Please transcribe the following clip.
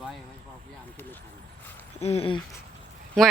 ไว้เพราะหญ้ามันขึ้นไม่ทัน อืม